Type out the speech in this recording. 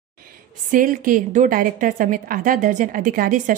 Cell के 2 director समेत आधा दर्जन अधिकारी।